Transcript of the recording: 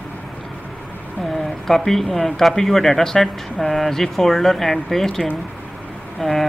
Copy your dataset zip folder and paste in.